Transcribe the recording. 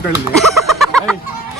ಕಳಲಿ.